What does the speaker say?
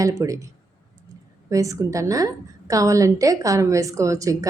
పొడి వేసుకుంటాను. కావాలంటే కారం వేసుకోవచ్చు ఇంకా.